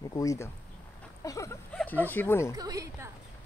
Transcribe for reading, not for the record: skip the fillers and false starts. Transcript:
你故意的，姐姐欺负你。故意的。